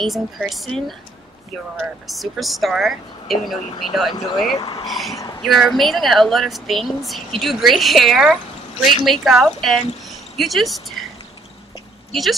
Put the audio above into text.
Amazing person. You're a superstar, even though you may not know it. You're amazing at a lot of things. You do great hair, great makeup, and you just